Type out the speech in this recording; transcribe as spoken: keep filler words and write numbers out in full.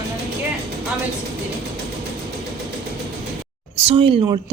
ನನಗೆ ಆಮೇಲೆ ಸಿಗ್ತೀನಿ. ಸೊ ಇಲ್ಲಿ ನೋಡ್ತಾ.